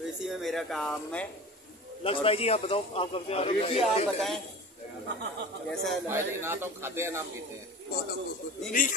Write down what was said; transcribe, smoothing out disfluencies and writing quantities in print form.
तो इसी में मेरा काम है। लक्ष्य भाई जी आप बताओ, आप कब से आ रहे हो? जी आप बताएं कैसा है? भाई ना तो हम खाते हैं ना हम पीते हैं।